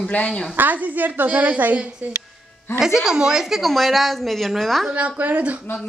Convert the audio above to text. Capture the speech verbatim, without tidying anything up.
Cumpleaños. Ah, sí, es cierto, Sí, sales ahí. Sí, sí. Es que como, es que como eras medio nueva. No me acuerdo. No,